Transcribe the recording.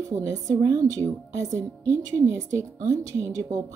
Surrounds you as an intrinsic, unchangeable.